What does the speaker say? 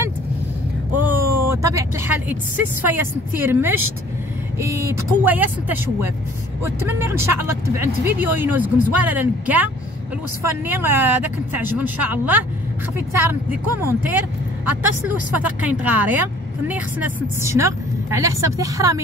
وطبيعة الحال يتسيسفا ياس تيرمشت يتقوى ياس نتا شواف. وتمنى إن شاء الله تبعنت فيديو ينوز مزوالة لنكا الوصفة ني هذاك تعجب إن شاء الله. خفي تعرنت des commentaires. عطاس الوصفة تقين تغاري ثني خصنا نتسشنغ على حساب تي حرامي.